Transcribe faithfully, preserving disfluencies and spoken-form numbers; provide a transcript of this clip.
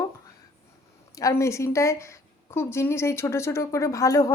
আর মেশিনটায় খুব জিনিস এই ছোটো ছোটো করে ভালো হয়।